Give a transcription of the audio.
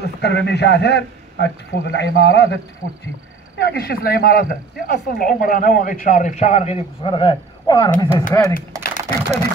Tqerbem ijaɛtan, ad tfud lɛimarat, ad tfud tin. Yeɛni cci s lɛimarat, أصلا lɛumran wa ɣ-itcarrif ca, ɣar-neɣ iri Uzɣenɣan, wa ɣar-neɣ mizi ɣa negg. Ixeṣṣ ad